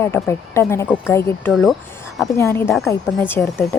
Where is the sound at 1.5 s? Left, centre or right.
Centre.